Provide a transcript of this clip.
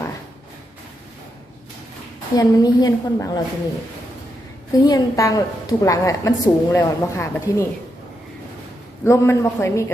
เฮียนมันมีเฮียนคนบางเราที่นี่ คือเฮียนต่างทุกหลังอะมันสูงแล้วบ่ค่ะบัดที่นี่ ลมมันบ่ค่อยมี